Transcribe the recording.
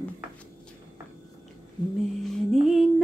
Many.